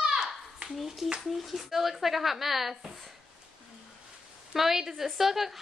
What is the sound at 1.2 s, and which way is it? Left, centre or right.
Speech, centre.